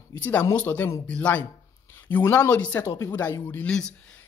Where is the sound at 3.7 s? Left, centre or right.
Centre.